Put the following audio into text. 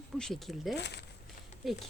Bu şekilde ek.